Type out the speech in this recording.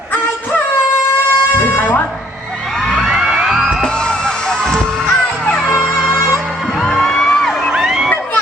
I can เฮ้ยใครวะ I can.